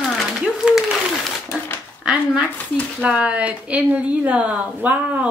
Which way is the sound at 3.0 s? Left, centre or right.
Centre.